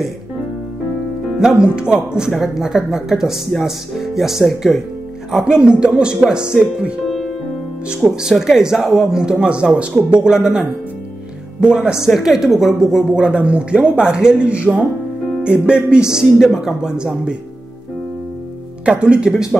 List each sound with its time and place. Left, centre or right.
1.4 s speech: centre
8.2 s speech: centre
11.6 s speech: centre
18.9 s speech: centre